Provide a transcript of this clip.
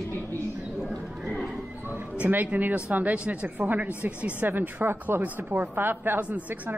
To make the Needles Foundation, it took 467 truckloads to pour 5,600.